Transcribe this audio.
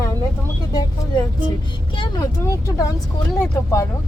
না, তোমাকে দেখা যাচ্ছে। কেন তুমি একটু ডান্স করলেই তো পারো।